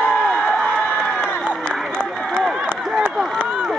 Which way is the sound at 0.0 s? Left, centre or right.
Centre.